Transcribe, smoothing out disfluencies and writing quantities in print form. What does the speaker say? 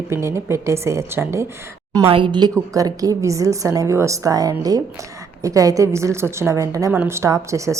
పిండిని పెట్టేసేయచ్చండి. మా ఇడ్లీ కుక్కర్కి విజిల్స్ అనేవి వస్తాయండి. ఇక అయితే విజిల్స్ వచ్చిన వెంటనే మనం స్టాప్ చేసేసుకో.